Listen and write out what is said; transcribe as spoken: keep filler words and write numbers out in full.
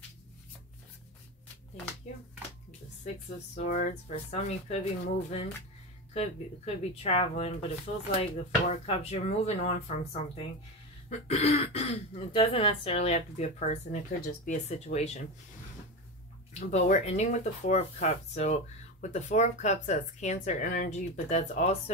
Thank you. The Six of Swords. For some, you could be moving, could be, could be traveling, but it feels like the Four of Cups, you're moving on from something. It doesn't necessarily have to be a person. It could just be a situation. But we're ending with the Four of Cups. So with the Four of Cups, that's Cancer energy, but that's also